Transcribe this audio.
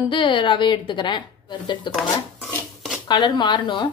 ரவை எடுத்துக்கிறேன். வறுத்து எடுத்துக்கோங்க. கலர் மாறணும்.